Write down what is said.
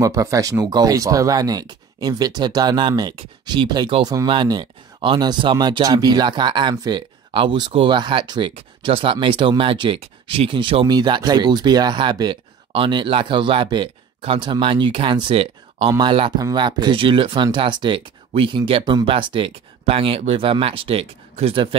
A professional golfer. Paige Spiranac, Invicta Dynamic. She played golf and ran it. On a summer jam, she be like I am fit. I will score a hat trick, just like Maidstone Magic. She can show me that play balls be a habit. On it like a rabbit. Come to mine, you can sit on my lap and wrap it. Cause you look fantastic. We can get bombastic. Bang it with a matchstick. Cause the